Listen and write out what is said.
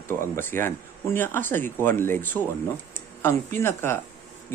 Ato ang basihan. Unya asa gikuha nila, igsuon, no? Ang pinaka